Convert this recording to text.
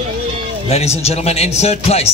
Ladies and gentlemen, in third place.